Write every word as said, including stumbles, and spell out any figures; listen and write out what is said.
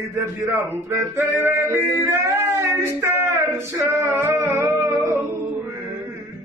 Te phiravu pre tele mire.